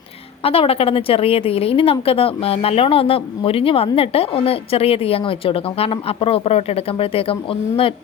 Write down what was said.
അതവിടെ കിടന്ന് ചെറിയ തീയിൽ ഇനി നമുക്കത് നല്ലോണം ഒന്ന് മുരിഞ്ഞ് വന്നിട്ട് ഒന്ന് ചെറിയ തീ അങ്ങ് വെച്ച് കൊടുക്കാം. കാരണം അപ്പുറം ഇപ്പുറമായിട്ട് എടുക്കുമ്പോഴത്തേക്കും ഒന്ന്